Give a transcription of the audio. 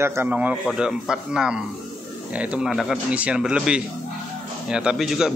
Akan nongol kode 46. Ya, itu menandakan pengisian berlebih. Ya, tapi juga